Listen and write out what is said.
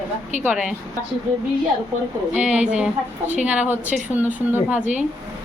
কি করে? এই যে সিঙ্গারা হচ্ছে, সুন্দর সুন্দর ভাজি।